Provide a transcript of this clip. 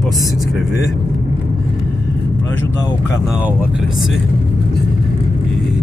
Possa se inscrever para ajudar o canal a crescer e